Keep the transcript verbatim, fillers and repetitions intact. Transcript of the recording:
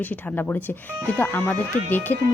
বেশি ঠান্ডা পড়েছে, কিন্তু আমাদেরকে দেখে তুমি।